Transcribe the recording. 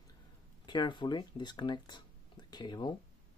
Carefully disconnect the cable.